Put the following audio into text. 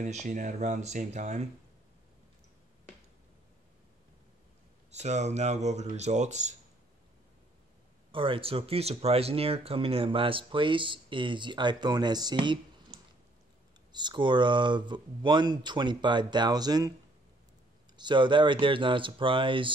Finishing at around the same time. So now we'll go over the results. Alright, so a few surprising here. Coming in last place is the iPhone SE. Score of 125,000. So that right there is not a surprise.